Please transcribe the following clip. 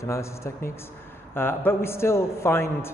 Analysis techniques. But we still find